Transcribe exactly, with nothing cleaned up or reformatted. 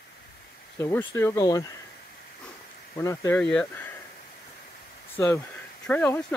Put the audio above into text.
So we're still going. We're not there yet. So trail, it's not.